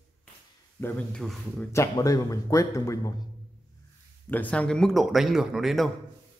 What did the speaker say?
Để mình thử chạm vào đây và mình quét từng bình một để xem cái mức độ đánh lửa nó đến đâu.